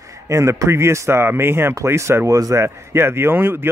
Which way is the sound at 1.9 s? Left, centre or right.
Right.